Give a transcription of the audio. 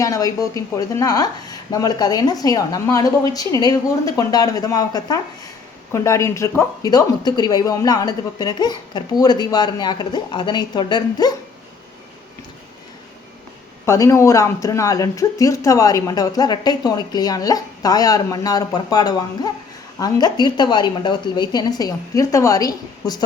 வைபவத்தின் பொழுதுனா நம்மளுக்கு அதை என்ன செய்யறோம், நம்ம அனுபவித்து நினைவு கூர்ந்து கொண்டாடும் விதமாகத்தான் கொண்டாடிட்டு இருக்கோம். இதோ முத்துக்குரி வைபவம்லாம் ஆனதுக்கு பிறகு கற்பூர தீபாரணை ஆகிறது. அதனை தொடர்ந்து 11ஆம் திருநாளன்று தீர்த்தவாரி மண்டபத்தில் இரட்டை தோணிக்கிளியானில் தாயாரும் மன்னாரும் புறப்பாடுவாங்க. அங்கே தீர்த்தவாரி மண்டபத்தில் வைத்து என்ன செய்யும், தீர்த்தவாரி உற்சவம்.